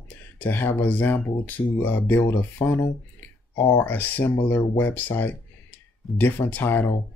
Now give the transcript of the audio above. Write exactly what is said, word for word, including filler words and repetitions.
To have an example to uh, build a funnel or a similar website, different title.